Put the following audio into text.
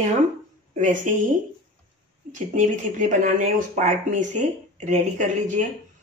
हम वैसे ही जितने भी थेपले बनाने हैं उस पार्ट में इसे रेडी कर लीजिए।